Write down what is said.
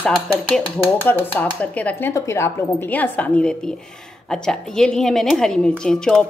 साफ़ करके धोकर और साफ़ करके रख लें तो फिर आप लोगों के लिए आसानी रहती है। अच्छा, ये ली है मैंने हरी मिर्चें चॉप।